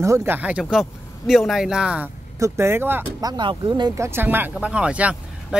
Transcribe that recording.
Hơn cả 2.0. Điều này là thực tế các bạn. Bác nào cứ lên các trang mạng các bác hỏi xem. Đây.